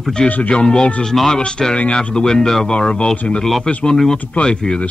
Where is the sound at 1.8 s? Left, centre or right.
Left; by 2.7 s centre.